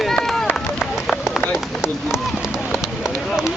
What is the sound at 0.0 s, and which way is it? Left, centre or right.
Run, centre.